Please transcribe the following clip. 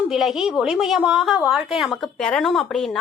விலகி ஒளிமயமாக வாழ்க்கை நமக்கு பெறணும் அப்படின்னா.